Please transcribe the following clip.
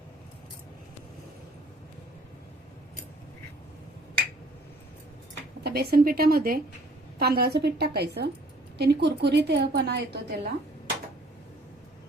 आता बेसन पिठामध्ये तांदळाचं पीठ टाकायचं, त्यांनी कुरकुरीतपणा येतो त्याला.